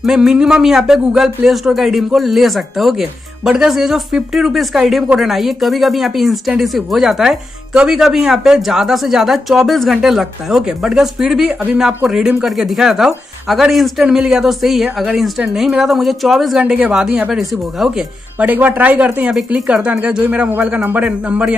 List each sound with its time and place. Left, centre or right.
0.0 s speech: centre